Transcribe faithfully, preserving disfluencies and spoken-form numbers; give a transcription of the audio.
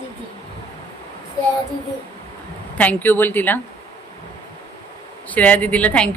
Shreya दीदी. Thank you बोल तिला, श्रेया दीदीला thank you.